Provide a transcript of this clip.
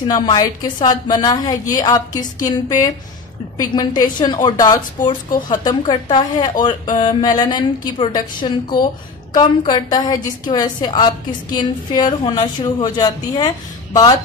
Niacinamide के साथ बना है। ये आपकी स्किन पे पिगमेंटेशन और डार्क स्पॉट्स को ख़त्म करता है और मेलानिन की प्रोडक्शन को कम करता है, जिसकी वजह से आपकी स्किन फेयर होना शुरू हो जाती है। बात।